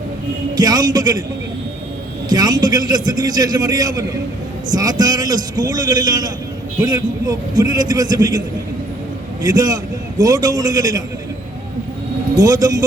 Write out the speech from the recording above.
ക്യാമ്പുകളുടെ സ്ഥിതിവിശേഷം അറിയാമല്ലോ. സാധാരണ സ്കൂളുകളിലാണ് പുനരധിവസിപ്പിക്കുന്നത്. ഇത് ഗോഡൗണുകളിലാണ്. ഗോതമ്പ്.